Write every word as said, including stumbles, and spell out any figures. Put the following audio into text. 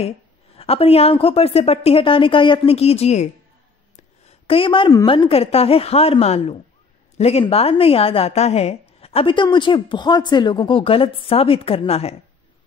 अपनी आंखों पर से पट्टी हटाने का यत्न कीजिए। कई बार मन करता है हार मान लूं, लेकिन बाद में याद आता है अभी तो मुझे बहुत से लोगों को गलत साबित करना है।